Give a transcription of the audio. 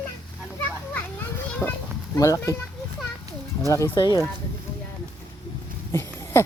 Ano pa? Malaki. Malaki sa akin. Malaki sa'yo.